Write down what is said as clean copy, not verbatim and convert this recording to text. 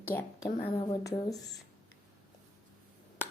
Yaptım ama bu dur.